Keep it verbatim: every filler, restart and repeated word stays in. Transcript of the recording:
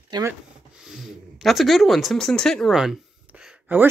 Damn it. That's a good one. Simpsons Hit and Run. I wish.